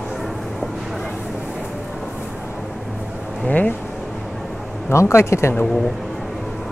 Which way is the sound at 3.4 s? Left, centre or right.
Left.